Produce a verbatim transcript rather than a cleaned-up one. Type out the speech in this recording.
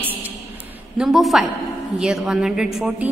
Number five, here one hundred forty.